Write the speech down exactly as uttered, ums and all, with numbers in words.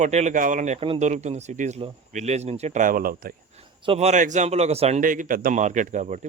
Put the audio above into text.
పొట్టేళ్ళు కావాలని ఎక్కడ నుంచి దొరుకుతుంది? సిటీస్లో, విలేజ్ నుంచే ట్రావెల్ అవుతాయి. So for example, ఒక సండేకి పెద్ద మార్కెట్ కాబట్టి.